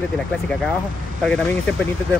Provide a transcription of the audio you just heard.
De la clásica acá abajo, para que también estén pendientes de